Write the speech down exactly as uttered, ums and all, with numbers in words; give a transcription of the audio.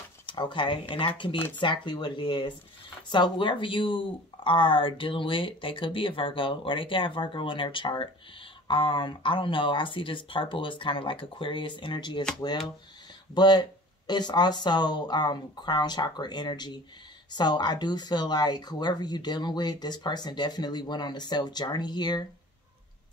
Okay, and that can be exactly what it is. So whoever you are dealing with, they could be a Virgo, or they could have Virgo in their chart. Um, I don't know. I see this purple is kind of like Aquarius energy as well, but it's also um, crown chakra energy. So I do feel like whoever you're dealing with, this person definitely went on a self journey here.